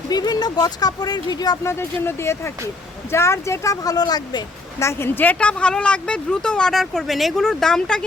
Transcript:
বিভিন্ন গজ কাপড়ের ভিডিও আপনাদের জন্য দিয়ে থাকি। যার যেটা ভালো লাগবে দেখেন, যেটা ভালো লাগবে দ্রুত অর্ডার করবেন। এগুলোর দামটা।